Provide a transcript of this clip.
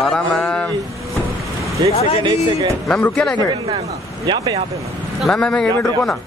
सारा मैम। एक सेकंड, एक सेकंड। मैम रुकिए ना एक मिनट। यहाँ पे, यहाँ पे। मैम, मैम, एक मिनट रुको ना।